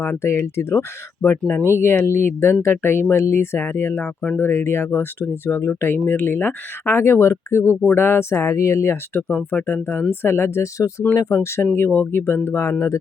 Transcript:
ಅಂತ ಹೇಳ್ತಿದ್ರು. ಬಟ್ ನನಗೆ ಅಲ್ಲಿ ಇದ್ದಂಥ ಟೈಮಲ್ಲಿ ಸ್ಯಾರಿ ಎಲ್ಲ ಹಾಕ್ಕೊಂಡು ರೆಡಿ ಆಗೋಷ್ಟು ನಿಜವಾಗ್ಲೂ ಟೈಮ್ ಇರಲಿಲ್ಲ. ಹಾಗೆ ವರ್ಕಿಗೂ ಕೂಡ ಸ್ಯಾರಿಯಲ್ಲಿ ಅಷ್ಟು ಕಂಫರ್ಟ್ ಅಂತ ಅನಿಸಲ್ಲ. ಜಸ್ಟ್ ಸುಮ್ಮನೆ ಫಂಕ್ಷನ್ಗೆ ಹೋಗಿ ಬಂದ್ವಾ ಅನ್ನೋದಕ್ಕೆ.